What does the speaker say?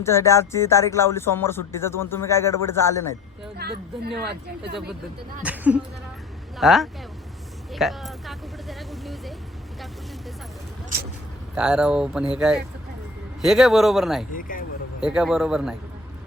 तुमच्यासाठी आजची तारीख लावली सोमवार सुट्टीचं, पण तुम्ही काय गडबडीचं आले नाहीत. त्याबद्दल धन्यवाद त्याच्याबद्दल. हा? काय? काकूकडे जरा गुड न्यूज आहे, काकू नंतर सांगतो तुला. काय राव, पण हे काय बरोबर नाही, हे काय बरोबर नाही.